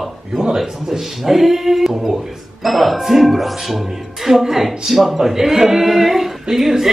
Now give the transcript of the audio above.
世の中に存在しないと思うわけです。だから全部楽勝に見える。スクワットが一番大変。っていう。